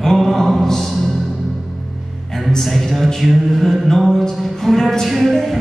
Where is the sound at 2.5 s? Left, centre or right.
Centre.